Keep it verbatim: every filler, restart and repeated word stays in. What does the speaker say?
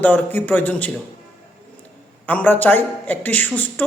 দেওয়ার কি প্রয়োজন ছিল? আমরা চাই একটি সুষ্ঠু।